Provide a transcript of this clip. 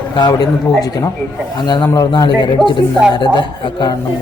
കാവടി ഒന്ന് പൂജിക്കണം. അങ്ങനെ നമ്മളവിടെ നാളികേരം അടിച്ചിട്ട് നേരെ ആ കാണുന്ന.